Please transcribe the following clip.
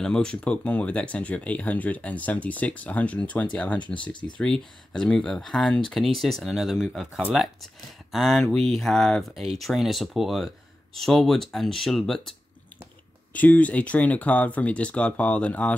An emotion Pokemon with a dex entry of 876, 120 out of 163. Has a move of Hand Kinesis and another move of Collect. And we have a trainer supporter, Sword and Shilbert. Choose a trainer card from your discard pile, then